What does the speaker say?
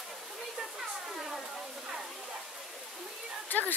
这个。